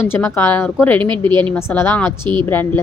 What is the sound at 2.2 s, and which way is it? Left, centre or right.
Speech, centre.